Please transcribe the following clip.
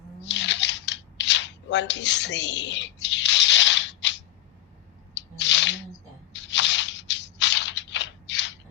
วันที่ 4 จ้ะ